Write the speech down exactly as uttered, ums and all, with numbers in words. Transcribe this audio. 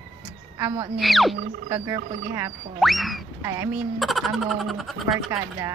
Amo ning kagrupo gihapon. Ay, I mean, among barkada.